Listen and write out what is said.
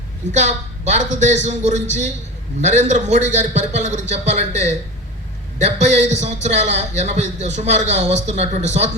ఇంకా భారతదేశం గురించి, నరేంద్ర మోడీ గారి పరిపాలన గురించి చెప్పాలంటే 75 సంవత్సరాల 80 సుమారుగా వస్తున్నటువంటి స్వాతంత్ర.